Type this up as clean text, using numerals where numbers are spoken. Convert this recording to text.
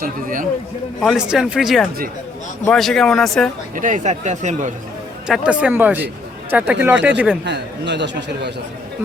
Friesian. Holstein Friesian. জি। বয়সে কেমন আছে? এটা এই চারটা সেম বয়স আছে। চারটা সেম বয়স। জি। চারটা কি লটে দিবেন? হ্যাঁ, 9-10 মাসের বয়স আছে।